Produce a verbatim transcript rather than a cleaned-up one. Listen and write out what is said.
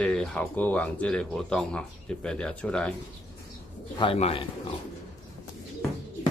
这个好歌网这个活动吼，特别掠出来拍卖吼。